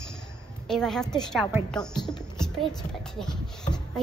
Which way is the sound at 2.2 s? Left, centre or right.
Centre.